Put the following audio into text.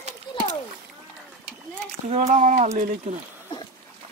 তুই ওটা আমার মারলে লিখতো না।